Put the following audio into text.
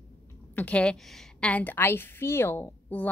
Okay, and I feel